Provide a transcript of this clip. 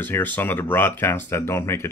Here's some of the broadcasts that don't make it.